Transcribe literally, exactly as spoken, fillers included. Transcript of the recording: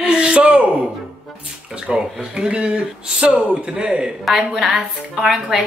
So, let's go. Let's get it. So today, I'm going to ask Aaron questions.